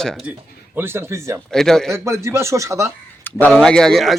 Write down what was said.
জি, Holstein Friesian. এটা একবারে জীবাশ্ম সাদা। দাঁড়ান, আগে আগে।